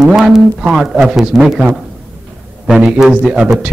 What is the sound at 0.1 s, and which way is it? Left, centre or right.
Speech, centre.